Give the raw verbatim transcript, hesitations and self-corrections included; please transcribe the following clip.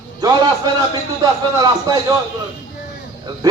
জল আসবে না, বিদ্যুৎ আসবে না, রাস্তায় জল।